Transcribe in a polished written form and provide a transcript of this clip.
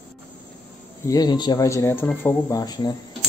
E a gente já vai direto no fogo baixo, né?